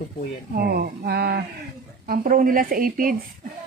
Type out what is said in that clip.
Po yan. Oh, ang prone nila sa aphids.